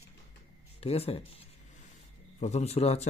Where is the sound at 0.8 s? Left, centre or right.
Left.